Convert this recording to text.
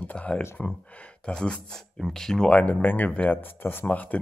Unterhalten. Das ist im Kino eine Menge wert. Das macht den